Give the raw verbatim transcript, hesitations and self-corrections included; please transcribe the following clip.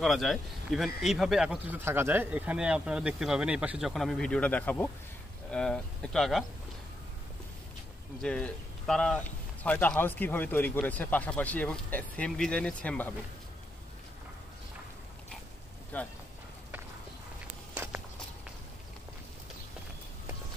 করা যায়, ইভেন এইভাবে একত্রিত থাকা যায়। এখানে আপনারা দেখতে পাবেন এই পাশে যখন আমি ভিডিওটা দেখাবো একটু আগা, যে তারা ছয়টা হাউস কিভাবে তৈরি করেছে পাশাপাশি এবং সেম ডিজাইনে সেম ভাবে।